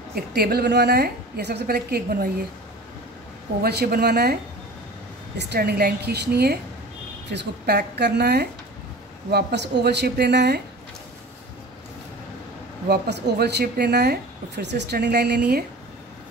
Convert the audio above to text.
एक टेबल बनवाना है या सबसे पहले केक बनवाइए। ओवल शेप बनवाना है, स्टैंडिंग लाइन खींचनी है, फिर इसको पैक करना है, वापस ओवल शेप लेना है, वापस ओवल शेप लेना है और फिर से स्टैंडिंग लाइन लेनी है।